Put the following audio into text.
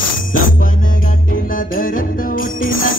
Japan गाठीला धरत ओटीला.